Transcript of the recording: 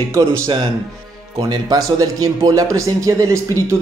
Coruscant. Con el paso del tiempo, la presencia del espíritu